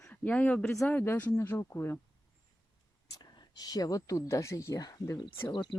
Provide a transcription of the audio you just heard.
Я її обрізаю, навіть не жалкую. Ще от тут даже є, дивіться, от.